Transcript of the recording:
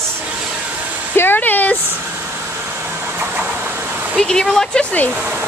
Here it is. We can hear electricity.